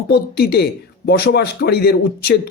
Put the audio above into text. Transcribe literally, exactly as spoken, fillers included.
সম্পত্তিতে বসবাসকারীদের উচ্ছেদ।